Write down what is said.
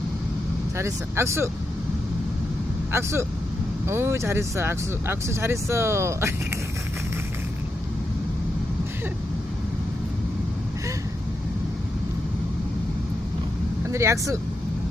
잘했어. 악수. 악수. 어우, 잘했어. 악수. 악수 잘했어. 하늘이 악수.